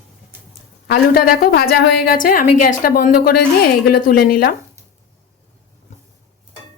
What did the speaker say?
আলুটা দেখো ভাজা হয়ে গেছে, আমি গ্যাসটা বন্ধ করে দিয়ে এগুলো তুলে নিলাম।